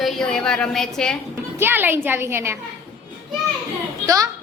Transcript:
જોઈ લ્યો, એવા રમે છે. ક્યાં લઈને જાવી હેને તો?